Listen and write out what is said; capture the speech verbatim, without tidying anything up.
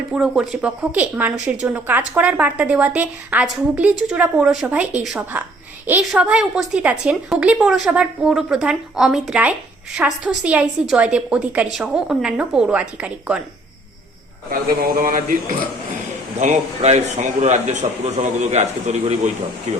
পুর কর্তৃপক্ষকে মানুষের জন্য কাজ করার বার্তা দেওয়াতে আজ হুগলি চুঁচুড়া পৌরসভায় এই সভা। এই সভায় উপস্থিত আছেন হুগলি পৌরসভার পৌরপ্রধান অমিত রায়, স্বাস্থ্য সিআইসি জয়দেব অধিকারী সহ অন্যান্য পৌর আধিকারিকগণ। কালকে মমতা ব্যানার্জি ধমক প্রায় সমগ্র রাজ্যের সব পুরসভাগুলোকে, আজকে তড়িঘড়ি বৈঠক, কি?